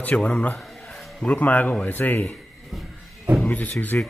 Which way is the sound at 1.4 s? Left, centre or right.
Left.